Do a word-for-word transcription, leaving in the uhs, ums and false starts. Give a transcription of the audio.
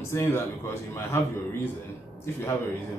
I'm saying that because you might have your reason. If you have a reason.